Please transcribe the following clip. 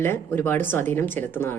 ഒരുപാട് സ്വാധീനം ചെലുത്തുന്നതാണ്.